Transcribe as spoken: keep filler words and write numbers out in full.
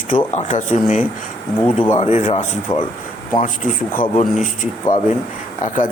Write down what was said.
আঠাশে মে বুধবারের রাশিফল। পাঁচটি সুখবর নিশ্চিত পাবেন। একাধিক।